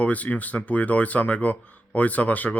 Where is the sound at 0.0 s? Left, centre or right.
Left.